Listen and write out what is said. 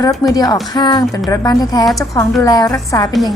รถมือเดียวออกห้าง เป็นรถบ้านแท้ๆ เจ้าของดูแลรักษาเป็นอย่าง